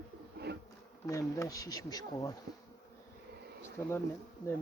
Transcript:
Nemden şişmiş kovan. Çıtalar nem.